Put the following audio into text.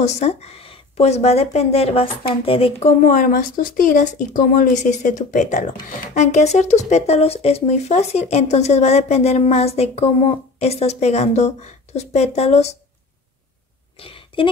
Pues va a depender bastante de cómo armas tus tiras y cómo lo hiciste tu pétalo. Aunque hacer tus pétalos es muy fácil, entonces va a depender más de cómo estás pegando tus pétalos. Tiene